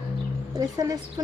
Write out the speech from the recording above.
Trebuie să le spun.